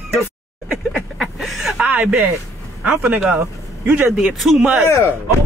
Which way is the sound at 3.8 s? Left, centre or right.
Centre.